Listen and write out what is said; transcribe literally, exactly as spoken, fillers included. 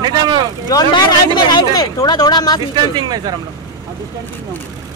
John भाई right में, right में थोड़ा थोड़ा मास्क। डिस्टेंसिंग में सर हम लोग। डिस्टेंसिंग में।